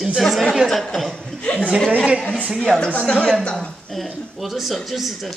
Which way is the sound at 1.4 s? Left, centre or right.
Left.